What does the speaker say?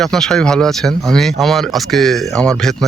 আপনার সবাই ভালো আছেন। আমি আজকে আমার ভেতনা।